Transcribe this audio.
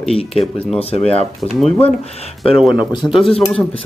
Y que pues no se vea pues muy bueno. Pero bueno, pues entonces vamos a empezar.